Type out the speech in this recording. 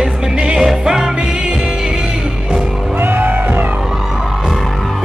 Is meneer Van Wie.